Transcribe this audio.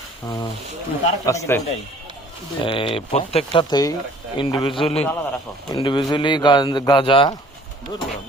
আস্তে। এই প্রত্যেকটাতেই individually individually গাঁজা।